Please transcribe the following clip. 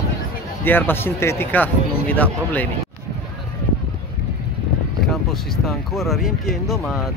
di erba sintetica non mi dà problemi. Il campo si sta ancora riempiendo, ma